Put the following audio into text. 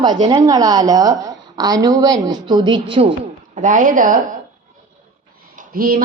വചനങ്ങളാല് അനുവൻ സ്തുതിച്ചു. അതായത് ഭീമ.